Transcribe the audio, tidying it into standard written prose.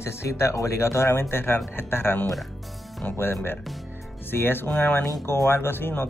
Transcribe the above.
Necesita obligatoriamente esta ranura, como pueden ver. Si es un abanico o algo así, no.